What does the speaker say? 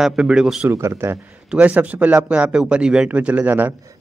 यहाँ पे वीडियो को शुरू करते हैं। तो गाइस सबसे पहले आपको यहाँ पे ऊपर इवेंट में चले जाना है।